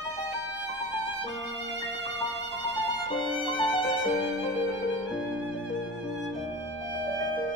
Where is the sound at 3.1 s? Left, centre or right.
Centre.